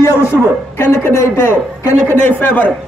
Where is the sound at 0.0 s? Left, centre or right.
Left.